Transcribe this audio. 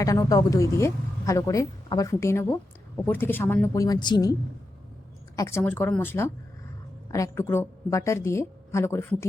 ফেটানো টক দই দিয়ে ভালো করে আবার ফুটিয়ে নেব। ওপর থেকে সামান্য পরিমাণ চিনি, 1 চামচ গরম মশলা আর এক টুকরো বাটার দিয়ে ভালো করে ফুটিয়ে।